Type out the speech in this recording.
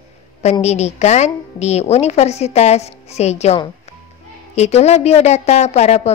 Pendidikan di Universitas Sejong. Itulah biodata para